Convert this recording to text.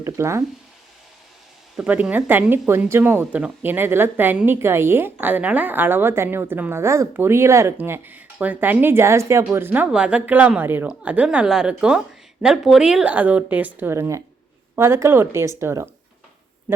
விட்டுக்கலாம். இப்போ பார்த்திங்கன்னா தண்ணி கொஞ்சமாக ஊற்றணும். ஏன்னா இதெல்லாம் தண்ணி காய், அதனால் அளவாக தண்ணி ஊற்றினோம்னா தான் அது பொரியலாக இருக்குங்க. கொஞ்சம் தண்ணி ஜாஸ்தியாக போயிடுச்சுன்னா வதக்கலாக மாறிடும், அதுவும் நல்லாயிருக்கும். இருந்தாலும் பொரியல் அது ஒரு டேஸ்ட் வருங்க, வதக்கல் ஒரு டேஸ்ட் வரும். இந்த